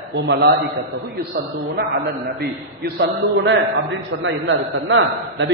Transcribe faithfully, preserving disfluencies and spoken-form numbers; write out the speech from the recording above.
வ மலாயிகத்துஹு யுஸல்லூன அலன் நபி. யுஸல்லூன அப்படின்னு சொன்னா என்ன அர்த்தம்னா, நபி.